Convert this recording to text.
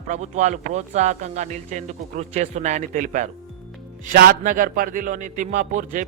ప్రభుత్వాలు ప్రోత్సాహకంగా నిలిచేందుకు కృషి చేస్తున్నాయని తెలిపారు. షాద్నగర్ పరిధిలోని తిమ్మాపూర్,